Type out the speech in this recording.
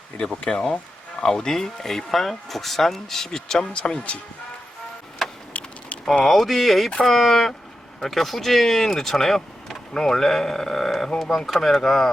이래 볼게요. 아우디 A8 국산 12.3인치. 아우디 A8 이렇게 후진 넣잖아요. 그럼 원래 후방 카메라가